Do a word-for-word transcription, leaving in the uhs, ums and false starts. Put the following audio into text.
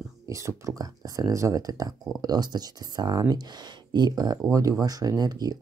i supruga, da se ne zovete tako, ostaćete sami i e, ovdje u vašoj energiji.